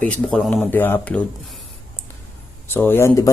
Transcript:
Facebook ko lang naman ito i-upload. So, yan, di ba?